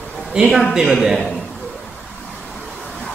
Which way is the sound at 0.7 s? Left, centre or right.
Centre.